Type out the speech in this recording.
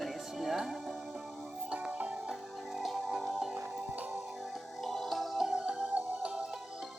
드리겠습니다.